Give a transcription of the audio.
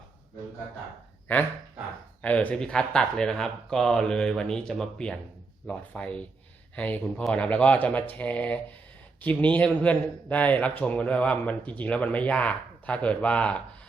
แล้วก็ตัด ฮะ ตัด เออ safety cut ตัดเลยนะครับ ก็เลยวันนี้จะมาเปลี่ยนหลอดไฟ ให้คุณพ่อนะครับ แล้วก็จะมาแชร์ คลิปนี้ให้เพื่อนๆได้รับชมกันด้วยว่ามันจริงๆแล้วมันไม่ยาก ถ้าเกิดว่า